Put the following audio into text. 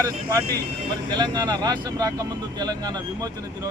Party మరి తెలంగాణ రాష్ట్రం రాకముందు తెలంగాణ విమోచన.